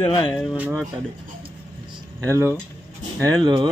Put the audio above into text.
Hello, hello.